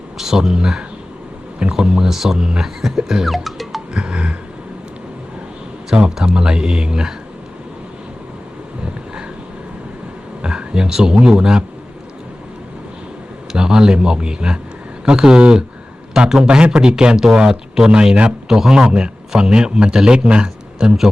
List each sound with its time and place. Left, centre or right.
0.2 s a man's voice: centre
3.2 s music: centre
3.9 s music: right
5.9 s speech: centre
10.4 s a sound: right
10.8 s speech: centre
13.5 s a man's voice: centre
20.7 s a man's voice: centre